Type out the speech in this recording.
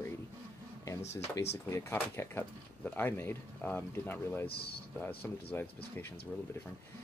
And this is basically a copycat cut that I made. Did not realize some of the design specifications were a little bit different.